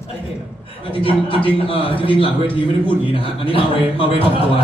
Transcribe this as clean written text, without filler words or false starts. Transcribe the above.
ไม่จริงๆจริงๆจริงๆหลังเวทีไม่ได้พูดอย่างนี้นะฮะ อันนี้มาเวถ่อมตัว